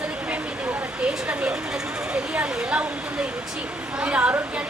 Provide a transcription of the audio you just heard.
మేము ఇది ఒక టేస్ట్ అనేది వీళ్ళకి తెలియాలి, ఎలా ఉంటుందో ఈ రుచి, వీరి ఆరోగ్యానికి.